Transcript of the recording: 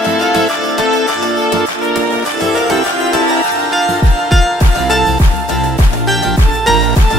(no speech)